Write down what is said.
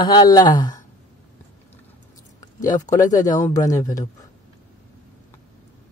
Wahala. They have collected their own brown envelope.